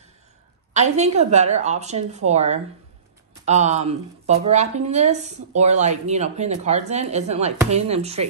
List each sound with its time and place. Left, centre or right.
0.7 s speech: centre